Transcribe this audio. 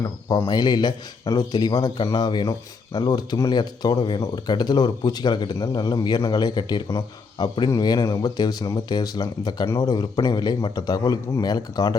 மயிலையில் நல்ல ஒரு தெளிவான கண்ணாக வேணும், நல்ல ஒரு தும்மிலியத்தோடு வேணும், ஒரு கடுத்தில் ஒரு பூச்சிக்காலை கட்டியிருந்தாலும் நல்ல மீறின காலையே கட்டியிருக்கணும் அப்படின்னு வேணும். ரொம்ப தேவை செய்யலாங்க. இந்த கண்ணோட விற்பனை விலை மற்ற தகவலுக்கும் மேலே கான்டாக்ட்.